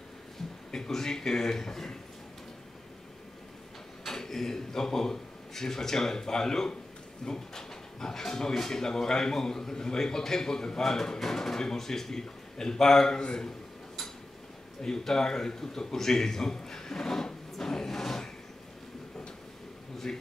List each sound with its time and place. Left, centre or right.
0.7 s speech: centre
4.0 s a man's voice: centre
14.8 s a man's voice: centre
20.1 s speech: centre